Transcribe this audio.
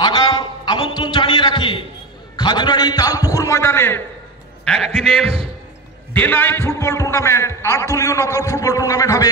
আগাম আমন্ত্রণ জানিয়ে রাখি, খাজুরাড়ি তালপুকুর ময়দানে একদিনের day night football tournament, 8 দলীয় knockout football tournament হবে।